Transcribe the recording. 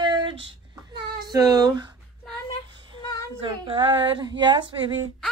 So, is our bed. Yes, baby.